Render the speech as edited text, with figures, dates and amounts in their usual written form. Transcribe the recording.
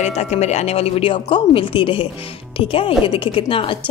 ताकि मेरे आने वाली वीडियो आपको मिलती रहे। ठीक है, ये देखिए कितना अच्छा।